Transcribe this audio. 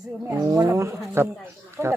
โอ้ ครับ ครับ